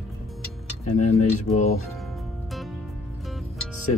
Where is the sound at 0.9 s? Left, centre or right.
Centre.